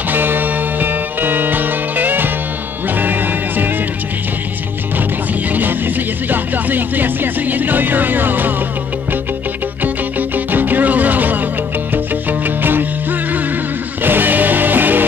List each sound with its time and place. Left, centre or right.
0.1 s music: right
5.5 s a sound: right
6.3 s music: right
10.3 s music: right
14.0 s music: right